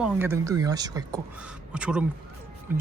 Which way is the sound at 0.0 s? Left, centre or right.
Centre.